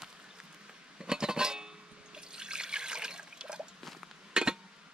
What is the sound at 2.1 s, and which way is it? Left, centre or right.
Water, right.